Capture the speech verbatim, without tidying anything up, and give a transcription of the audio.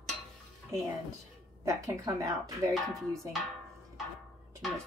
And that can come out very confusing to most.